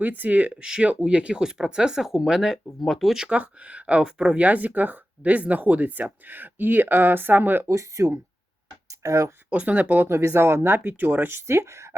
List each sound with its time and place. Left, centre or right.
0.0 s speech: right; by 3.2 s centre
3.2 s speech: right
7.7 s speech: right
8.9 s a sound: right
9.5 s speech: right
10.1 s speech: right